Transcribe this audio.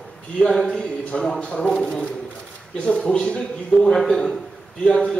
BRT 전용 차로로 운영됩니다. 그래서 도시를 이동을 할 때는 BRT